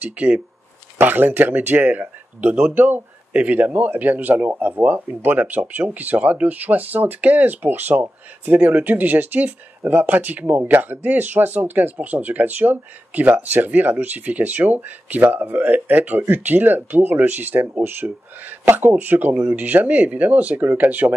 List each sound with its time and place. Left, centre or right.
0.0 s speech: right
0.9 s speech: right